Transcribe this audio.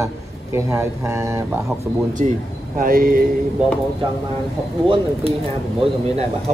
គេហៅថាបាទ 64G ហើយបងបងចង់បាន64និង256ក៏មានដែរបាទ។